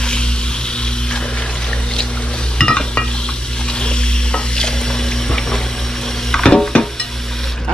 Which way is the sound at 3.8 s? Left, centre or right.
Left.